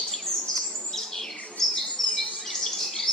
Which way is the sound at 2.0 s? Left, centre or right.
Centre.